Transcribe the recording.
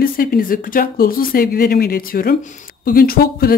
Hepinize kucak dolusu sevgilerimi iletiyorum. Bugün çok pratik.